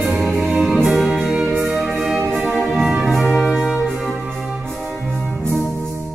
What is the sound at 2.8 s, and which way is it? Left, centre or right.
Music, centre.